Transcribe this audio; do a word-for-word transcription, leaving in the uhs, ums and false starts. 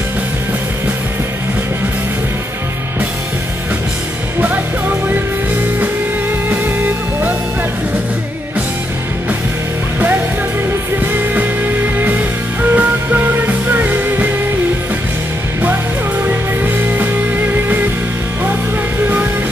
What can we leave? What's left to achieve? There's nothing to see along golden streets. What can we leave? What's left to achieve?